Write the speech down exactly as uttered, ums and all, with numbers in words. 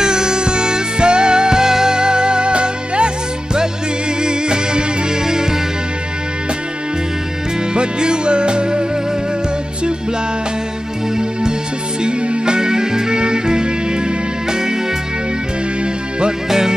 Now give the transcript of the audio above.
So desperately, but you were too blind to see. But then.